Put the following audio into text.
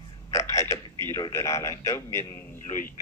ប្រាក់ខែចាប់ពី200ដុល្លារឡើងទៅមានលុយ។